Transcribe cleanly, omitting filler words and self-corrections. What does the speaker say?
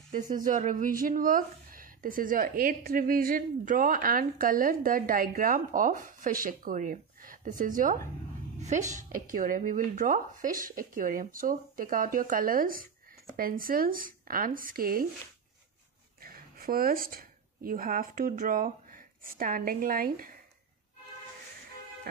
This is your revision work. This is your 8th revision. Draw and color the diagram of fish aquarium. This is your fish aquarium. We will draw fish aquarium. So take out your colors, pencils and scale. First you have to draw standing line.